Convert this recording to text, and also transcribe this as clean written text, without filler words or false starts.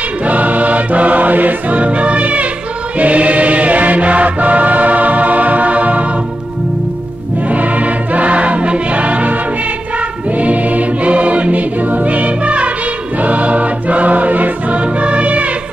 Mtoto Yesu iendako. Meta, meta, mbinguni juu, mtoto Yesu.